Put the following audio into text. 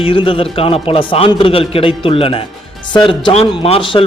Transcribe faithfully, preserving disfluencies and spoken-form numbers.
இருந்ததற்கான பல சான்றுகள் கிடைத்துள்ளன. Sir John Marshall.